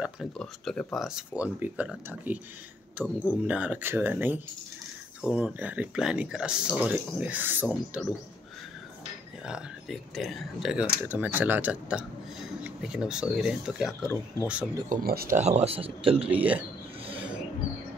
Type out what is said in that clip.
अपने दोस्तों के पास फ़ोन भी करा था कि तुम घूमने आ रखे हो या नहीं, तो उन्होंने रिप्लाई नहीं करा, सो रहे होंगे सोम तड़ू। यार देखते हैं, जगह होते तो मैं चला जाता, लेकिन अब सो ही रहे हैं तो क्या करूं। मौसम देखो मस्त है, हवा सा चल रही है।